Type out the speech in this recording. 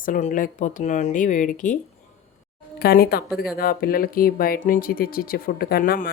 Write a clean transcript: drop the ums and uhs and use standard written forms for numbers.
అసలు ఉండలేకపోతున్నాం అండి వేడికి. కానీ తప్పదు కదా, పిల్లలకి బయట నుంచి తెచ్చిచ్చే ఫుడ్ కన్నా.